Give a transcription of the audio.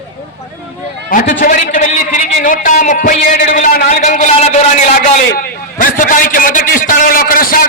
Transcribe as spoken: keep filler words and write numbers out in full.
అటు చివరికి వెళ్లి తిరిగి నూట ముప్పై ఏడు అడుగుల నాలుగు అంగుళాల దూరాన్ని లాగాలి. ప్రస్తుతానికి మొదటి స్థానంలో కొనసాగు.